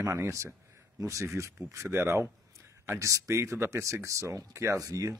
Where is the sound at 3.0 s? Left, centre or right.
Right.